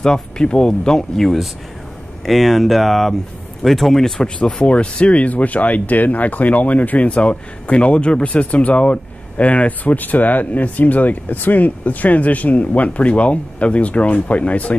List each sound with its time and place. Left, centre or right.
0.0 s speech: centre
4.4 s speech: left